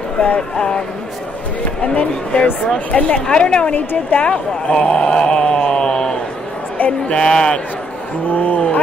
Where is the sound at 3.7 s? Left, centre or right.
Left.